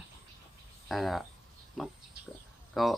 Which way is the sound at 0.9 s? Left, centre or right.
Centre.